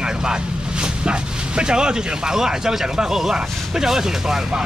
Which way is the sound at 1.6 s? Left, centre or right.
Right.